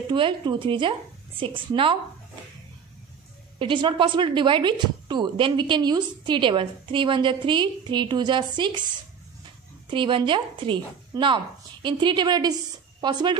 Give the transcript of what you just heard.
12, 2 3 6. Now it is not possible to divide with 2. Then we can use 3 tables. 3 1 3, 3 2 6, 3 1 3. Now in 3 table it is possible.